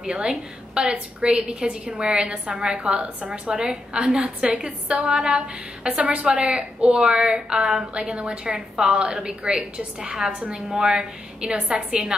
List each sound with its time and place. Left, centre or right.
0.0 s a woman's voice: right
5.9 s a woman's voice: right
8.5 s a woman's voice: centre